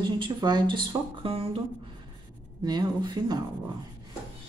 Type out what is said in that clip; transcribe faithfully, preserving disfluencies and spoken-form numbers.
A gente vai desfocando, né, o final, ó.